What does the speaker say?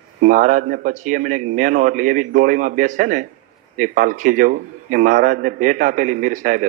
મહારાજને પછી એમણે મેનો, એટલે એવી ડોળીમાં બેસે ને એ પાલખી જેવું, એ મહારાજને ભેટ આપેલી મીર સાહેબે.